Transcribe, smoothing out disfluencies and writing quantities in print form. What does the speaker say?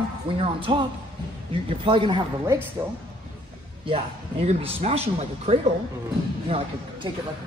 When you're on top, you're probably gonna have the leg still. Yeah, and you're gonna be smashing like a cradle. You know, I could take it like a